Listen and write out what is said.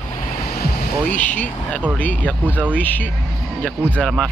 Oishi, eccolo lì, Yakuza Oishi. Yakuza è la mafia.